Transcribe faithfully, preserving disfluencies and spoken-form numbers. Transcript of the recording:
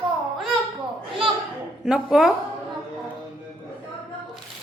नको. नको.